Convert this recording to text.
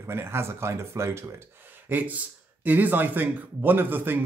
And it has a kind of flow to it. It is, I think, one of the things